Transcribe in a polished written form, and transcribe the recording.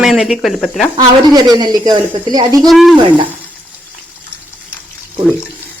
നെല്ലിക്ക വലുപ്പത്തിലാ? ആ, ഒരു ചെറിയ നെല്ലിക്ക വലുപ്പത്തിൽ, അധികമൊന്നും വേണ്ട പുളി.